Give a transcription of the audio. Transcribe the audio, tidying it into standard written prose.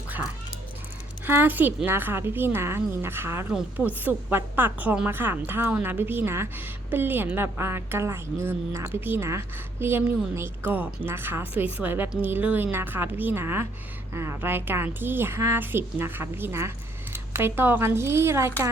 ค่ะ50นะคะพี่ๆนะนี่นะคะ หลวงปู่สุขวัดปากคลองมะขามเท่านะพี่ๆนะ เป็นเหรียญแบบกระไหลเงินนะพี่ๆนะเลี่ยมอยู่ในกรอบนะคะ สวยๆแบบนี้เลยนะคะพี่ๆนะ รายการที่ 50นะคะพี่ๆนะ ไปต่อกันที่รายการ